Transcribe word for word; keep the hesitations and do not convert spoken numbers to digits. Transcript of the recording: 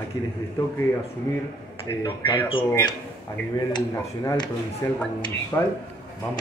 A quienes les toque asumir, eh, tanto a nivel nacional, provincial como municipal, vamos.